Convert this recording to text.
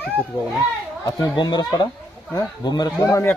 করতে পারবো না। আর তুমি বোম মেরোস কটা? হ্যাঁ, বোম মেরোস? বোম আমি।